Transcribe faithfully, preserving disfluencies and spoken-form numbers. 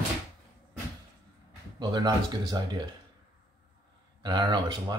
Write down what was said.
Well, they're not as good as I did. And I don't know, there's a lot